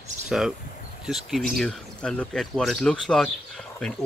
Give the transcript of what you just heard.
So just giving you a look at what it looks like when